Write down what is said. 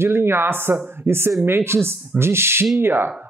De linhaça e sementes de chia.